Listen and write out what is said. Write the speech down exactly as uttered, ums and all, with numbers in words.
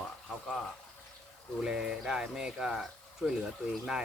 เขาก็ ดูแลได้แม่ก็ช่วยเหลือตัวเองได้